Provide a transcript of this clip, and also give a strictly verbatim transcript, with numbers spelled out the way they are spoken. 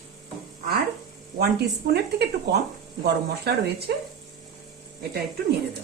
আর one টিস্পুনের থেকে একটু কম গরম মশলা রয়েছে, এটা একটু নেড়ে দেবো।